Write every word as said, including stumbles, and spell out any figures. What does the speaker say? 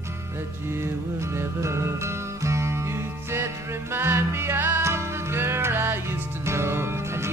That you will never. You said to remind me of the girl I used to know. And